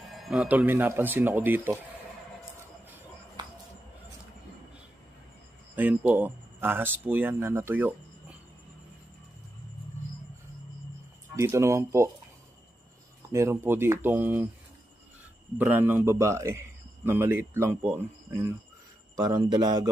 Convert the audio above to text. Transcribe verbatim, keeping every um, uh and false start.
Mga tol, may napansin ako dito. Ayun po, oh. Ahas po yan na natuyo. Dito naman po, meron po ditong bra ng babae na maliit lang po. Ayun, parang dalaga.